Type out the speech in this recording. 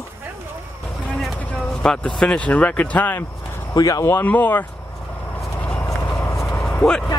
About to finish in record time. We got one more. What?